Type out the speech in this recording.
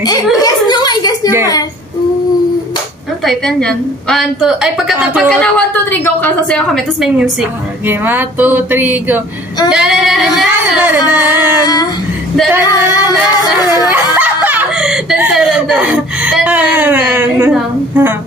Eh, guess nyo nga, guess nyo nga eh. Anong title niyan? One, two, ay, pagka na 1, 2, 3, go ka, sasayaw kami, tapos may music. Okay, 1, 2, 3, go.